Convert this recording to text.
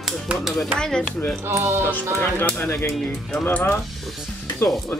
Verschwunden, aber die müssen wir. Oh, da sprang gerade einer gegen die Kamera. So, und